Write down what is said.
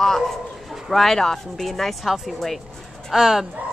Off, right off, and be a nice healthy weight.